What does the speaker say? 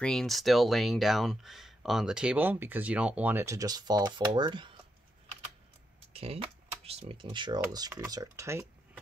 Screen still laying down on the table because you don't want it to just fall forward. Okay, just making sure all the screws are tight.